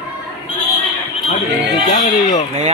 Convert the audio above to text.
अरे क्या करेगा? नहीं।